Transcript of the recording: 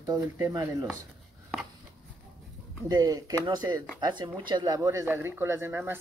Todo el tema de que no se hace muchas labores agrícolas en.